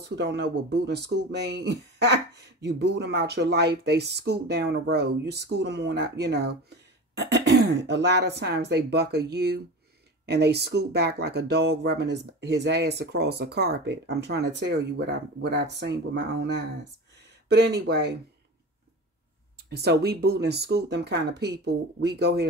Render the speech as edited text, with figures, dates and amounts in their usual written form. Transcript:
Who don't know what boot and scoot mean, you boot them out your life. They scoot down the road. You scoot them on out, you know. A lot of times they buckle you and they scoot back like a dog rubbing his ass across a carpet. I'm trying to tell you what I've seen with my own eyes. But anyway, so we boot and scoot them kind of people. We go ahead.